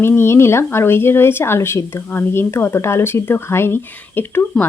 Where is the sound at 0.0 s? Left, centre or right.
Left.